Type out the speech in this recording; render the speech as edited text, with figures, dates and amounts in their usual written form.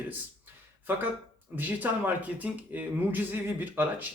Fakat dijital marketing mucizevi bir araç.